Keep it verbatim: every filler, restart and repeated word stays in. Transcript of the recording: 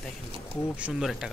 দেখেন খুব সুন্দর একটা।